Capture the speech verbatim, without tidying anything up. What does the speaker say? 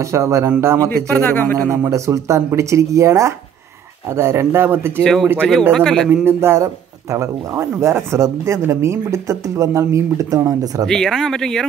മാഷാ അല്ലാ, രണ്ടാമത്തെ ചേറും അങ്ങനെ നമ്മുടെ സുൽത്താൻ പിടിച്ചിരിക്കുകയാണ്. അതാ രണ്ടാമത്തെ ചേറും പിടിച്ചുകൊണ്ട് നമ്മുടെ മിന്നും താരം തള. അവൻ വേറെ ശ്രദ്ധയൊന്നുമില്ല. മീൻ പിടുത്തത്തിൽ വന്നാൽ മീൻ പിടുത്തമാണ് അവന്റെ ശ്രദ്ധ. ഇറങ്ങാൻ പറ്റും.